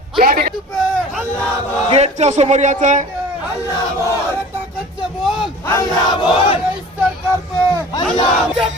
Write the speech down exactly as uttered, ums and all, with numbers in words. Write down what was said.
या ठिकाणी गेटच्या समोर यायचं आहे. ताकद से बोल, इस सरकार पे.